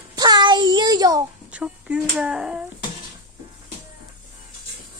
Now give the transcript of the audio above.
Parlıyor. Çok güzel.